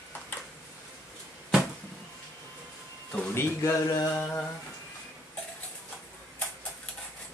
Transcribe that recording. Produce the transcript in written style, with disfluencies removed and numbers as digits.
鶏ガラ。